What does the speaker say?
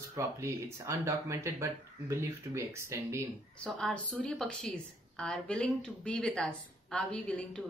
Properly, it's undocumented but believed to be extending. So our Suryapakshis are willing to be with us. Are we willing to